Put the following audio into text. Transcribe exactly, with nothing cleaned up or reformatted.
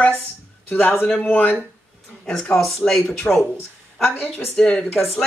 Press, two thousand one, and it's called Slave Patrols. I'm interested in it because slave